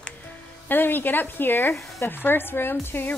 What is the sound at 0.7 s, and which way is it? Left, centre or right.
Speech, left.